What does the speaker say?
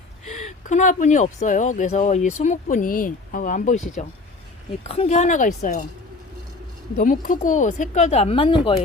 큰 화분이 없어요. 그래서 이 수목분이 하고 안 보이시죠? 이 큰 게 하나가 있어요. 너무 크고 색깔도 안 맞는 거예요.